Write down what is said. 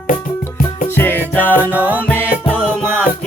সে জনমে তোমাকে।